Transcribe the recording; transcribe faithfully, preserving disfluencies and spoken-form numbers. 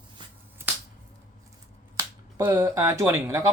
เปิดอ่าจั่วหนึ่งแล้วก็